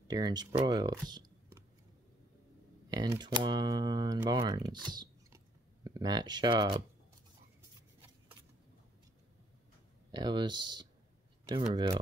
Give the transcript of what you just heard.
Darren Sproles, Antoine Barnes, Matt Schaub, Elvis Dumervil.